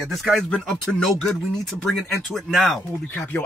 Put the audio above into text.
This guy's been up to no good. We need to bring an end to it now. Holy crap, yo,